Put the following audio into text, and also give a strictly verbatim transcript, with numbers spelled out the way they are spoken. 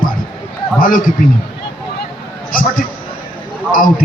ভালো কিপিং, সঠিক আউট।